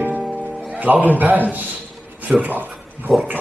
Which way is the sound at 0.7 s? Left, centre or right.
Right.